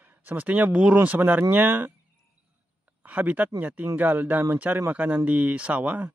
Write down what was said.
Semestinya burung sebenarnya habitatnya tinggal dan mencari makanan di sawah.